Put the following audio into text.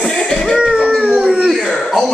Gonna be more here. Oh.